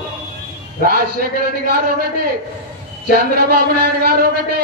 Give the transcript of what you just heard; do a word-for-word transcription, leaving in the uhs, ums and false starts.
రాజశేఖర రెడ్డి గారు ఒకటి, చంద్రబాబు నాయుడు గారు ఒకటి.